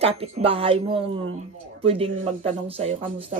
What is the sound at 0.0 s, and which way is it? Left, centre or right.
Speech, centre.